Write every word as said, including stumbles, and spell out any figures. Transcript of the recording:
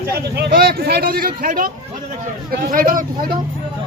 একটু সাইড হও, একটু সাইড হও, একটু সাইড হও, একটু সাইড হও।